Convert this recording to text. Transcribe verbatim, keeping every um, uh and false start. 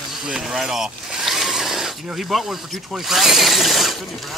Slid right off. You know, he bought one for two twenty-five. I gave him a hundred fifty for that.